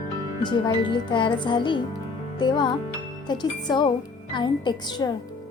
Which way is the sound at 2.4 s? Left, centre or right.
Centre.